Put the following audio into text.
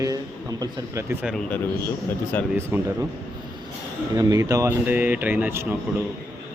Compulsory ప్రతిసారి ఉంటారు వీళ్ళు, ప్రతిసారి తీసుకుంటారు. ఇక మిగతా వాళ్ళంటే ట్రైన్ వచ్చినప్పుడు.